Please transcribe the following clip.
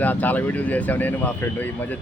చాలా వీడియోలు చేసాం నేను మా ఫ్రెండ్. ఈ మధ్య.